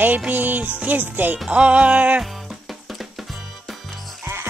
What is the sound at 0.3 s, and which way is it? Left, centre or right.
Music, right.